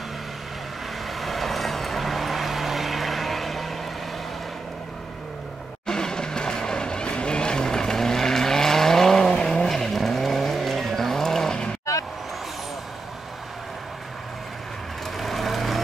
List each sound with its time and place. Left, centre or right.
1.0 s vehicle: centre
5.9 s vehicle: centre
15.1 s vehicle: centre